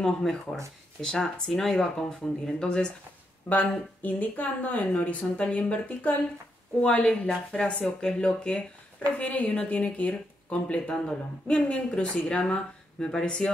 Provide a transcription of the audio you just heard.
Mejor, que ya si no iba a confundir. Entonces van indicando en horizontal y en vertical cuál es la frase o qué es lo que refiere y uno tiene que ir completándolo. Bien, bien, crucigrama, me pareció.